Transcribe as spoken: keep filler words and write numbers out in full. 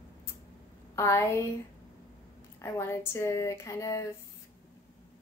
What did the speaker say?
I, I wanted to kind of